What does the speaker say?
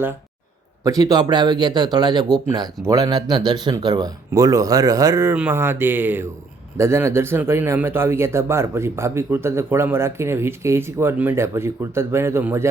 પછી તો આપણે આવી ગયા હતા તળાજા ગોપનાથ ભોળાનાથના દર્શન કરવા. બોલો હર હર મહાદેવ. દાદાના દર્શન કરીને અમે તો આવી ગયા હતા બહાર. પછી ભાભી કૃતાર્થને ખોળામાં રાખીને હિંચકે હિંચકવા જ માંડ્યા. પછી કૃતાર્થભાઈને તો મજા.